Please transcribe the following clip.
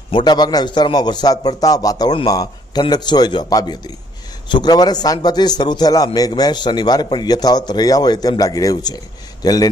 મોટાભાગના વિસ્તારોમાં વરસાદ પડતા વાતાવરણમાં ઠંડક છવાઈ જવા પામી હતી. શુક્રવારે સાંજ પછી શરૂ થયેલા મેઘમહેર શનિવારે પણ યથાવત રહ્યા હોય તેમ લાગી રહ્યું છે, જેને લઈને.